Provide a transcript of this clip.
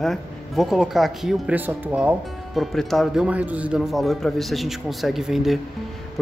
Vou colocar aqui o preço atual. O proprietário deu uma reduzida no valor para ver se a gente consegue vender.